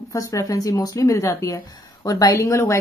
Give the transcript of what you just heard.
First preference ही mostly मिल जाती है। और बाइलिंगुअल होगा।